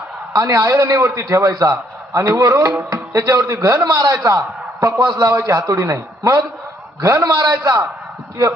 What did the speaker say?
आणि आयरनीवरती ठेवायचा आणि वरून त्याच्यावरती घन मारायचा. पकवास लावायची हातोडी नाही, मग घन मारायचा. की.